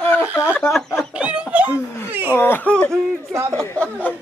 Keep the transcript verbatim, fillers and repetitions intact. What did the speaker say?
Get off me! Oh, Stop it.